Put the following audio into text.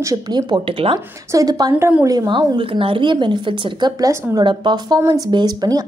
ஷிப்லேயும் போட்டுக்கலாம். ஸோ இது பண்ணுற மூலியமாக உங்களுக்கு நிறைய பெனிஃபிட்ஸ் இருக்குது. ப்ளஸ் உங்களோட பர்ஃபார்மன்ஸ் பேஸ் பண்ணி.